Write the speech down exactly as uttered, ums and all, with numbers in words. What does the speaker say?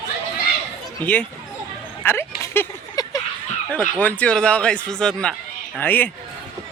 ये. अरे, कोणची वर जावं काही सुचत ना. हा, ये.